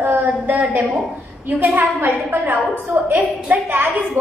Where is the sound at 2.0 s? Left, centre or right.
Right.